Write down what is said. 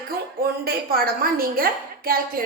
One day பாடமாக நீங்கள் calculate.